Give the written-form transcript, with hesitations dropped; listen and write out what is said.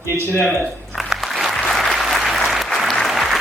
Geçiremezdik.